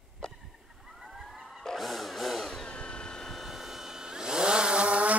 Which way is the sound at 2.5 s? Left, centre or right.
Left.